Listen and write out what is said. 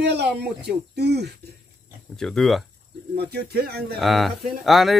Là 1,4 triệu. 1,4 triệu à? Mà chưa thế anh về. À đây.